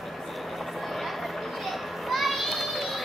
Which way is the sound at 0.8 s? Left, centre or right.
Centre.